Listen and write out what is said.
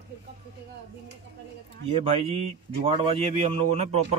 ये भाई जी जुगाड़बाजी अभी हम लोगों ने प्रॉपर।